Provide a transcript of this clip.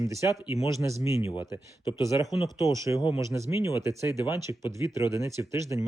І можна змінювати. Тобто, за рахунок того, що його можна змінювати, цей диванчик по 2-3 одиниці в тиждень.